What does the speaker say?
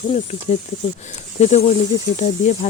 একটু থেতো থেতো করে নিয়েছি, সেটা দিয়ে।